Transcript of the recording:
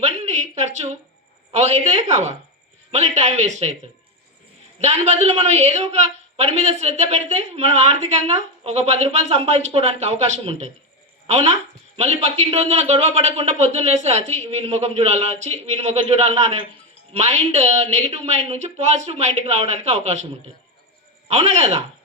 ఇవన్నీ ఖర్చు అయితే కావా, మళ్ళీ టైం వేస్ట్ అవుతుంది. దాని బదులు మనం ఏదో ఒక పని మీద శ్రద్ధ పెడితే మనం ఆర్థికంగా ఒక 10 రూపాయలు సంపాదించుకోవడానికి అవకాశం ఉంటుంది. అవునా? మళ్ళీ పక్కింటి రోజున గొడవ పడకుండా పొద్దున్న లేస్తే వచ్చి వీని ముఖం చూడాలా, వచ్చి వీని ముఖం చూడాలా అనే mind, negative mind నుంచి పాజిటివ్ మైండ్కి రావడానికి అవకాశం ఉంటుంది. అవునా కదా?